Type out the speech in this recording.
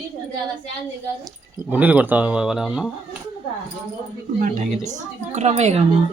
గుండెలు కొడతావా వాళ్ళు ఏమన్నా? ఇది. ఒక్క రవ్వేగమ్మా.